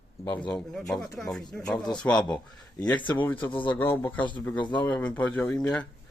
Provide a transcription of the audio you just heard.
Bardzo, No, trzeba trafić, bardzo, bardzo, no, bardzo słabo. I nie chcę mówić, co to za gołąb, bo każdy by go znał, jakbym powiedział imię.